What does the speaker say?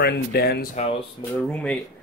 Friend Dan's house, the roommate.